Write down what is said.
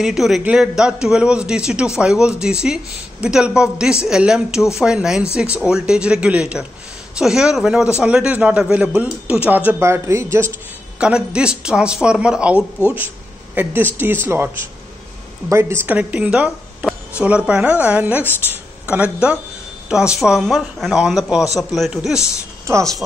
Need to regulate the 12 volts DC to 5 volts DC with help of this LM2596 voltage regulator. So here, whenever the sunlight is not available to charge a battery, just connect this transformer output at this T slot by disconnecting the solar panel, and next connect the transformer and on the power supply to this transformer.